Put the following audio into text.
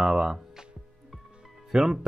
Film.